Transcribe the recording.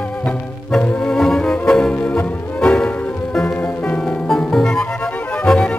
(no speech)